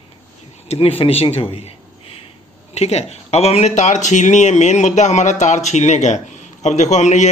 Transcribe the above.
कितनी फिनिशिंग से हुई है, ठीक है। अब हमने तार छीलनी है, मेन मुद्दा हमारा तार छीलने का है। अब देखो हमने ये